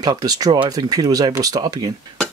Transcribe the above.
Plug this drive, the computer was able to start up again.